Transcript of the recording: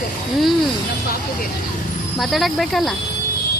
ಮಾತಾಡಕ್ ಬೇಕಲ್ಲ.